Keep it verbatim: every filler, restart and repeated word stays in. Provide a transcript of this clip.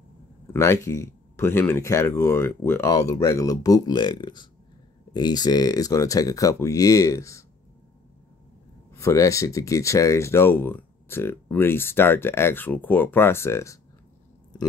Nike put him in the category with all the regular bootleggers. And he said it's gonna take a couple years for that shit to get changed over to really start the actual court process. You